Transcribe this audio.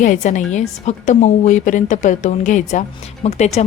घ्यायचा नाही आहे, फक्त मऊ होईपर्यंत परतवून घ्यायचा. मग त्याच्या